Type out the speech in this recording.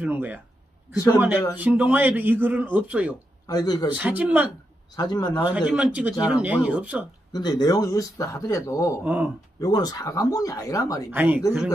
주는 거야. 그동안에 신동아에도 이 글은 없어요. 아니 그러니까 사진만 나왔는데 사진만 찍었지 이런 내용이 없어. 근데 내용이 있었다 하더라도 요거는 사과문이 아니란 말입니다. 아니, 그러니까.